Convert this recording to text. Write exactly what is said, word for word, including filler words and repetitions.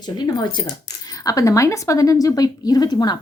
சொல்லி நம்ம வச்சுக்கிறோம். அப்போ இந்த மைனஸ் பதினஞ்சு பை இருபத்தி மூணு.